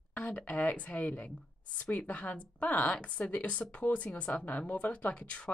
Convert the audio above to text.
And exhaling. Sweep the hands back so that you're supporting yourself now, more of like a